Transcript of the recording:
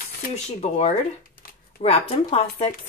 Sushi board wrapped in plastic.